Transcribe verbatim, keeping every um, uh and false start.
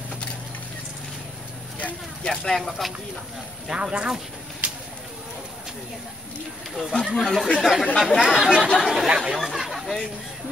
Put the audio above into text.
อย่าอย่าแปลงมากล้องพี่หรอก ดาวดาว เออว่ะอารมณ์ใจมันบังหน้า หนึ่ง